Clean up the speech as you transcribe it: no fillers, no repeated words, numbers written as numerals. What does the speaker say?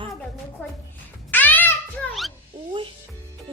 เดี๋ยวมีคน อ้าช่วย อุ้ย